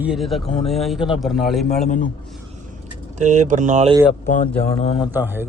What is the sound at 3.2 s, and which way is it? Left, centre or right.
Speech, right.